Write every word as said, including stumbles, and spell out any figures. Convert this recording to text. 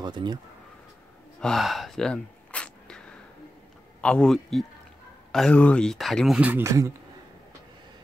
거든요. 아, 참. 아우, 이, 아유, 이 다리 몽둥이를.